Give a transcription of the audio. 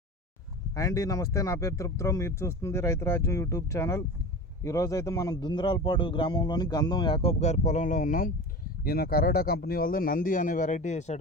అండి నమస్తే, నా పేరు తిరుపతిరావు, మీరు చూస్తుంది రైతురాజ్యం యూట్యూబ్ ఛానల్. ఈరోజు అయితే మనం దుందిరాలపాడు గ్రామంలోని గంధం యాకోబ్ గారి పొలంలో ఉన్నాం. ఈయన కరోడా కంపెనీ వాళ్ళు నంది అనే వెరైటీ వేసాడు.